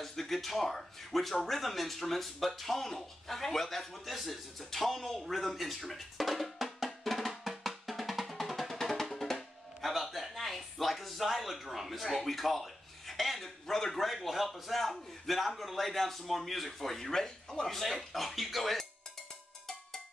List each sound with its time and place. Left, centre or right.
0.0 s speech: centre
4.6 s music: centre
17.9 s speech: centre